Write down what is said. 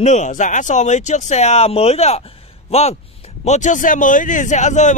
Nửa giá so với chiếc xe mới thôi ạ. Vâng, một chiếc xe mới thì sẽ rơi.